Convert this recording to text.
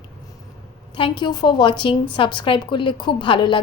Thank you for watching. Subscribe করলে খুব ভালো লাগে।